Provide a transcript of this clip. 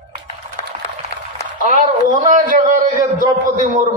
ᱟᱨ ᱚᱱᱟ ᱡᱟᱭᱜᱟ ᱨᱮᱜᱮ ᱫᱨᱚᱯᱚᱫᱤ ᱢᱩᱨᱢᱩ।